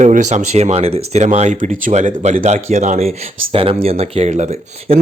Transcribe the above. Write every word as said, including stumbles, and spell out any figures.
ഒരു സംശയമാണിത്. സ്ഥിരമായി പിടിച്ചു വലു വലുതാക്കിയതാണ് സ്തനം എന്നൊക്കെയുള്ളത്.